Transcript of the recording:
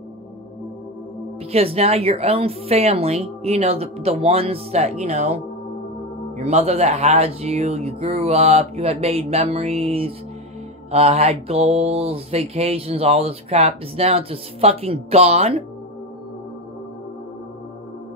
Because now your own family, you know, the ones that, you know, your mother that had you, you grew up, you had made memories, had goals, vacations, all this crap is now just fucking gone.